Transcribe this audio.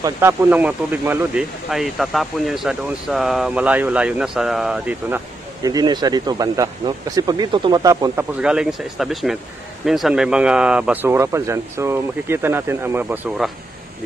Pagtapon ng mga tubig, mga lodi, ay tatapon yan siya doon sa malayo-layo na sa dito na. Hindi na siya dito banda, no? Kasi pag dito tumatapon tapos galing sa establishment, minsan may mga basura pa dyan. So makikita natin ang mga basura.